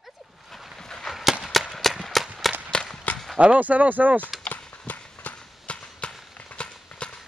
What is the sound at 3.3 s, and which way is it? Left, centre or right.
Speech, right.